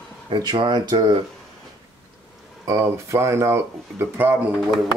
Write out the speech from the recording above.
And trying to find out the problem of what it